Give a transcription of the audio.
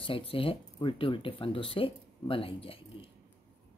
Side से है उल्टे उल्टे फंदों से बनाई जाएगी।